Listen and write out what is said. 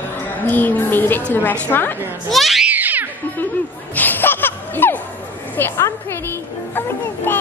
We made it to the restaurant. Yeah! Say, I'm pretty.